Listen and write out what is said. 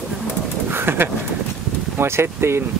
มวยใช้ตีน